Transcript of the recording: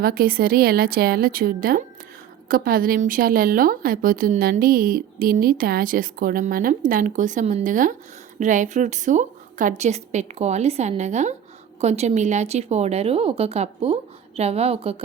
రవ్వ కేసరి ఎలా చేయాలో చూద్దాం. ఒక 10 నిమిషాలలో అయిపోతుందండి దీన్ని తయారు చేసుకోవడం మనం. దానికోసం ముందుగా dry fruits cut చేసి పెట్టుకోవాలి సన్నగా. కొంచెం ఇలాచీ పౌడరు ఒక కప్పు, రవ్వ ఒక